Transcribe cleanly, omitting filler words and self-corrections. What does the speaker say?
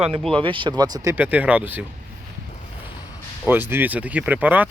Не була вище 25 градусів. Ось дивіться, такий препарат.